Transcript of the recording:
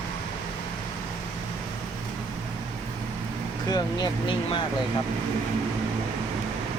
เครื่องเงียบนิ่งมากเลยครับ